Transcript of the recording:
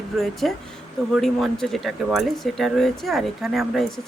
রয়েছে, তো হরিমঞ্চ যেটাকে বলে সেটা রয়েছে। আর এখানে আমরা এসেছি।